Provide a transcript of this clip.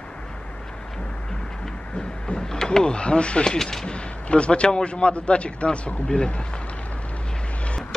În sfârșit. Desfăceam o jumătate de Dacia cât am făcut bileta.